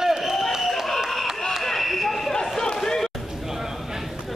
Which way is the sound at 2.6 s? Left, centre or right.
Centre.